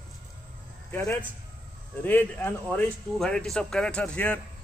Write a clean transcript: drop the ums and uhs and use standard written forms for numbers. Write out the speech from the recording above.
Carrots, red and orange, two varieties of carrots are here.